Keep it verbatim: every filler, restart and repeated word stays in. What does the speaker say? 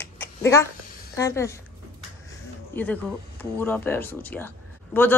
दिखा कहाँ पैर, ये देखो पूरा पैर सूज गया बहुत।